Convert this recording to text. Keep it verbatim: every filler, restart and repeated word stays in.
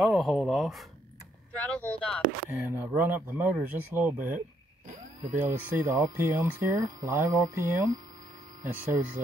Throttle hold off. Throttle hold off. And uh, run up the motor just a little bit. You'll be able to see the R P Ms here, live R P M. It shows the